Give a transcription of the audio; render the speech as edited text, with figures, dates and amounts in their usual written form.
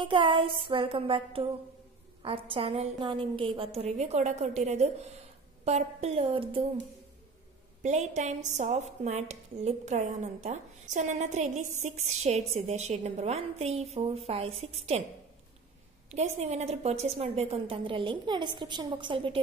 Guys, welcome back to our channel. ನಾನು ನಿಮಗೆ ಇವತ್ತು ರಿವ್ಯೂ ಕೊಡೋಕೆ ಹೊರಟಿರೋದು ಪರ್ಪಲ್ ಅವ್ರದ್ದು play time soft matte lip crayon ಅಂತ. ಸೊ ನನ್ನ ಹತ್ರ ಇಲ್ಲಿ 6 ಶೇಡ್ಸ್ ಇದೆ. Shade number 1, 3, 4, 5, 6, 10. Guys, ನೀವೇನಾದರೂ ಪರ್ಚೇಸ್ ಮಾಡಬೇಕು ಅಂತಂದರೆ ಲಿಂಕ್ನ ಡಿಸ್ಕ್ರಿಪ್ಷನ್ ಬಾಕ್ಸಲ್ಲಿ ಬಿಟ್ಟಿರ್ತೀನಿ.